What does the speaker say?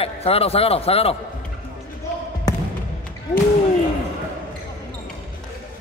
下がろう下がろう下がろう。